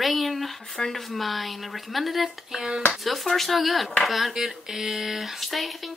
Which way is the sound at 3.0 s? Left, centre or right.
Centre.